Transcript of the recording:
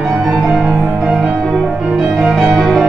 (no speech)